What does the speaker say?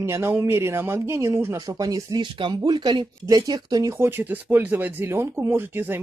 У меня на умеренном огне, не нужно, чтобы они слишком булькали. Для тех, кто не хочет использовать зеленку, можете